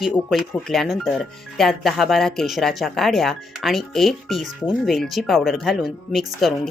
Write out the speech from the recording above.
उकळी फुटल्यानंतर त्यात 10-12 केशराच्या काड्या आणि 1 टीस्पून वेलची पावडर घालून मिक्स करून.